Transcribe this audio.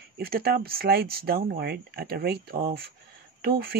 If the tub slides downward at a rate of 2 feet